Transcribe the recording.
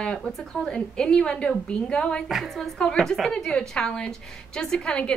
What's it called? An innuendo bingo, I think it's what it's called. We're just gonna do a challenge just to kind of get